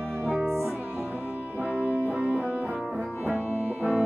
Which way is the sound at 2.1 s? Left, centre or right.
Right.